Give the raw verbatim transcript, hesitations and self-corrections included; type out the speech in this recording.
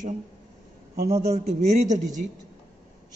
Another to vary the digit.